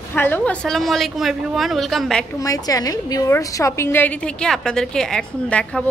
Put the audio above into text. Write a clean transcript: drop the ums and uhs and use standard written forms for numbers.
Hello, আসসালামু আলাইকুম everyone, welcome back to my channel viewers shopping diary থেকে আপনাদেরকে এখন দেখাবো।